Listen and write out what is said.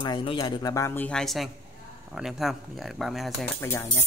Này nó dài được là 32 cm. Anh em thấy không? Dài được 32 cm, rất là dài nha.